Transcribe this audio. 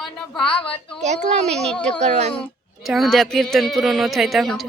કેટલા મિનિટ કરવાનું? જ્યાં સુધી આ કીર્તન પૂરું ન થાય ત્યાં સુધી.